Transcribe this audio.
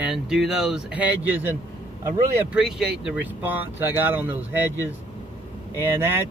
And do those hedges, and I really appreciate the response I got on those hedges. And that